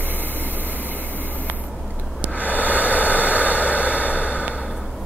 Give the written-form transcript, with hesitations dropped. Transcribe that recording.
(no speech)